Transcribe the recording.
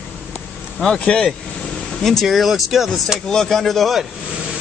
Okay, interior looks good. Let's take a look under the hood.